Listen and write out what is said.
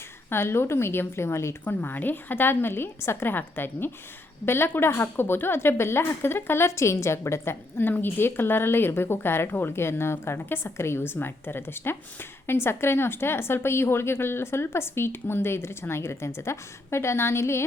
Low to medium ಫ್ಲೇಮಲ್ಲಿ ಇಟ್ಕೊಂಡು ಮಾಡಿ. ಅದಾದಮೇಲೆ ಸಕ್ಕರೆ ಹಾಕ್ತಾಯಿದ್ದೀನಿ. ಬೆಲ್ಲ ಕೂಡ ಹಾಕ್ಕೋಬೋದು, ಆದರೆ ಬೆಲ್ಲ ಹಾಕಿದ್ರೆ ಕಲರ್ ಚೇಂಜ್ ಆಗಿಬಿಡುತ್ತೆ. ನಮಗೆ ಇದೇ ಕಲರಲ್ಲೇ ಇರಬೇಕು ಕ್ಯಾರೆಟ್ ಹೋಳಿಗೆ ಅನ್ನೋ ಕಾರಣಕ್ಕೆ ಸಕ್ಕರೆ ಯೂಸ್ ಮಾಡ್ತಾ ಇರೋದಷ್ಟೇ. ಆ್ಯಂಡ್ ಸಕ್ಕರೆನೂ ಅಷ್ಟೇ, ಸ್ವಲ್ಪ ಈ ಹೋಳಿಗೆಗಳೆಲ್ಲ ಸ್ವಲ್ಪ ಸ್ವೀಟ್ ಮುಂದೆ ಇದ್ದರೆ ಚೆನ್ನಾಗಿರುತ್ತೆ ಅನಿಸುತ್ತೆ. ಬಟ್ ನಾನಿಲ್ಲಿ.